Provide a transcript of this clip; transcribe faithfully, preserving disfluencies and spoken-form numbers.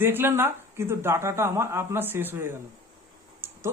দেখলেন না, কিন্তু ডাটাটা আমার আপনার শেষ হয়ে গেল। তো।